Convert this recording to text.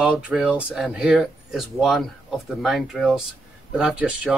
Drills, and here is one of the main drills that I've just shown.